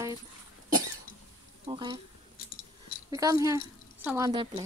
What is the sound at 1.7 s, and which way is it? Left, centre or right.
Speech, centre.